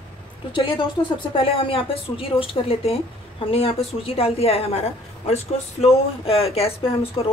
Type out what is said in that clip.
तो चलिए दोस्तों, सबसे पहले हम यहाँ पे सूजी रोस्ट कर लेते हैं। हमने यहाँ पे सूजी डाल दिया है हमारा, और इसको स्लो गैस पे हम इसको